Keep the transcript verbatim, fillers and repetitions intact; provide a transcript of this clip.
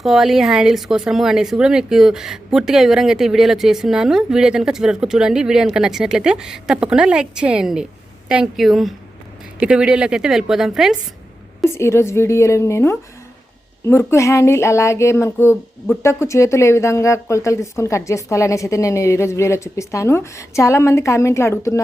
చేసుకోవాలి హ్యాండిల్స్ కోసము అనేసి కూడా మీకు పూర్తిగా వివరంగా అయితే ఈ వీడియోలో చేస్తున్నాను. వీడియో కనుక చివరి వరకు చూడండి. వీడియో కనుక నచ్చినట్లయితే తప్పకుండా లైక్ చేయండి. Thank you. ఇక వీడియోలోకి అయితే వెళ్ళిపోదాం ఫ్రెండ్స్. ఈరోజు వీడియోలో నేను మురుకు హ్యాండిల్ అలాగే మనకు బుట్టకు చేతులు ఏ విధంగా కొలతలు తీసుకొని కట్ చేసుకోవాలనేసి అయితే నేను ఈరోజు వీడియోలో చూపిస్తాను. చాలామంది కామెంట్లు అడుగుతున్నారు.